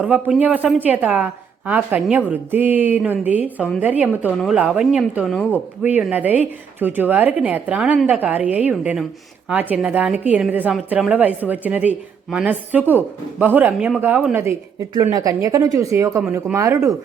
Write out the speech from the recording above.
పూర్వపుణ్యవశం చేత ఆ కన్య వృద్ధి నొంది సౌందర్యముతోనూ లావణ్యంతోనూ ఒప్పి ఉన్నదై చూచువారికి నేత్రానందకారి అయి ఉండెను. ఆ చిన్నదానికి 8 సంవత్సరముల వయసు వచ్చినది. మనస్సుకు బహురమ్యముగా ఉన్నది. ఇట్లున్న కన్యకను చూసి ఒక మునికుమారుడు.